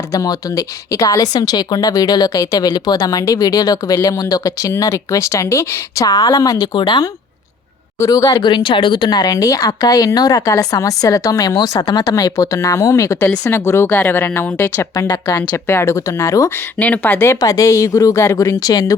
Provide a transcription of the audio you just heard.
అర్థమవుతుంది. ఇక ఆలస్యం చేయకుండా వీడియోలోకి అయితే వెళ్ళిపోదామండి. వీడియోలోకి వెళ్ళే ముందు ఒక చిన్న రిక్వెస్ట్ అండి. చాలామంది కూడా గురువుగారి గురించి అడుగుతున్నారండి. అక్క, ఎన్నో రకాల సమస్యలతో మేము సతమతమైపోతున్నాము, మీకు తెలిసిన గురువు గారు ఎవరన్నా ఉంటే చెప్పండి అక్క అని చెప్పి అడుగుతున్నారు. నేను పదే పదే ఈ గురువు గారి గురించి ఎందుకు